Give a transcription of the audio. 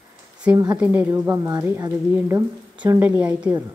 സിംഹത്തിന്റെ രൂപം മാറി അത് വീണ്ടും ചുണ്ടലിയായി തീർന്നു.